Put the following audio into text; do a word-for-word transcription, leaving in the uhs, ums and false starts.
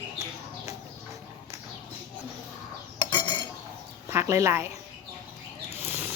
ผักหลายๆ